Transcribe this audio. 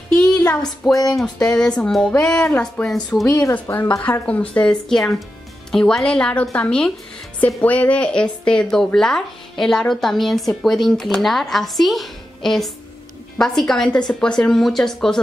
Y las pueden ustedes mover, las pueden subir, las pueden bajar como ustedes quieran. Igual el aro también se puede doblar, el aro también se puede inclinar así. Básicamente se puede hacer muchas cosas.